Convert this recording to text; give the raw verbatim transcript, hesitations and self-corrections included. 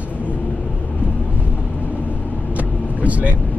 Which lane?